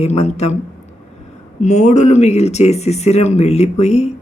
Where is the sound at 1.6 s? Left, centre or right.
Left.